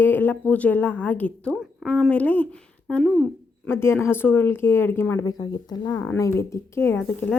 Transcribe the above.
ಎಲ್ಲ ಪೂಜೆ ಎಲ್ಲ ಆಗಿತ್ತು. ಆಮೇಲೆ ನಾನು ಮಧ್ಯಾಹ್ನ ಹಸುಗಳಿಗೆ ಅಡುಗೆ ಮಾಡಬೇಕಾಗಿತ್ತಲ್ಲ ನೈವೇದ್ಯಕ್ಕೆ, ಅದಕ್ಕೆಲ್ಲ.